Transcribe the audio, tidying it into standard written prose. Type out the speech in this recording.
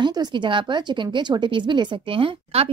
तो इसकी जगह पर चिकन के छोटे पीस भी ले सकते हैं। आप।